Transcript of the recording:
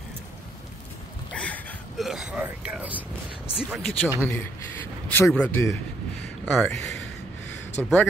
All right, guys. Let's see if I can get y'all in here. Show you what I did. All right. So the bracket.